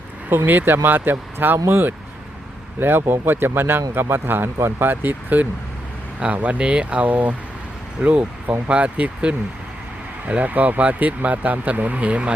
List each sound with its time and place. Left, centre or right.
0.3 s speech: right